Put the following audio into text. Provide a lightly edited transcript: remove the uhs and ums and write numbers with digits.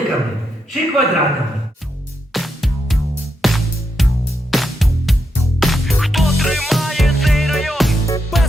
Чи квадратами. Хто тримає цей район?